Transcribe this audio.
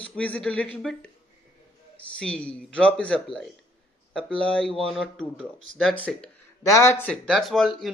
Squeeze it a little bit. See, drop is applied. Apply 1 or 2 drops. That's it. That's it. That's all you